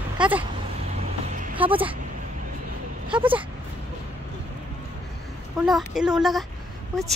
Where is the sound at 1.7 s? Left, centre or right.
Right.